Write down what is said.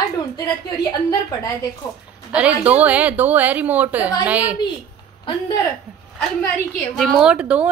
ढूंढते रहती है और ये अंदर पड़ा है देखो। अरे दो है रिमोट, नहीं भी अंदर अलमारी के रिमोट दो।